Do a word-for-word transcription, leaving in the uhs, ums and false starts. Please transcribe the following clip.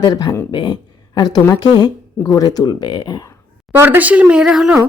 ভাঙবে আর তোমাকে গড়ে তুলবে। পর্দাশীল মেয়েরা হলো।